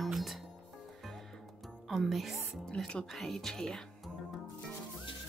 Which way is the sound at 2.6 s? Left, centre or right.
Centre.